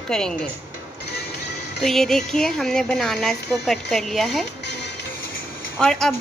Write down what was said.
करेंगे। तो ये देखिए, हमने बनानास को कट कर लिया है और अब।